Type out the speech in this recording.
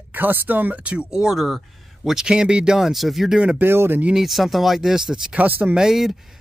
Custom to order, which can be done. So if you're doing a build and you need something like this that's custom made,